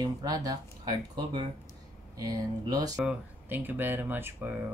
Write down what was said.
Yung product, hardcover and glossy. Thank you very much for